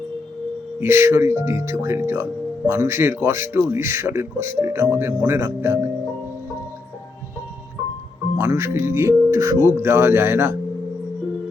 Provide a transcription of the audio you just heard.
ঈশ্বরের চোখের জল। মানুষের কষ্ট ঈশ্বরের কষ্ট, এটা আমাদের মনে রাখতে হবে। মানুষকে যদি একটু সুখ দেওয়া যায় না।